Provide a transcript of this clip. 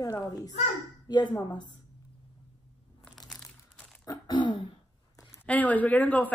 At all these. Yes, mamas. Anyways, we're gonna go.